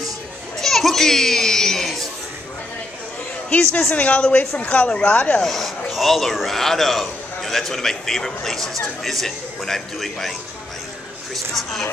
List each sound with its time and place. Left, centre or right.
0.6 s children playing: centre
3.4 s a woman's voice: left
5.4 s a man's voice: centre
11.5 s a man's voice: centre